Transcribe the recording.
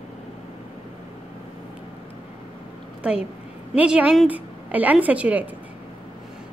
طيب، نيجي عند ال unsaturated.